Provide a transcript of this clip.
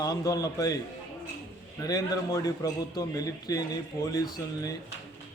ఆందోళనపై నరేంద్ర మోడీ ప్రభుత్వం మిలిటరీని, పోలీసుల్ని